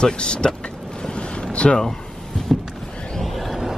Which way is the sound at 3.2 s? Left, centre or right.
Centre.